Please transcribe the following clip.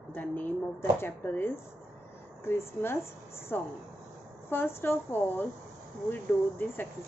The name of the chapter is Christmas Song. First of all, we do this exercise.